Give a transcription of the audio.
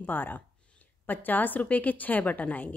12। 50 रुपये के 6 बटन आएंगे।